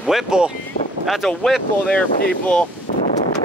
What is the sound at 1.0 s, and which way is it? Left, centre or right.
Speech, centre.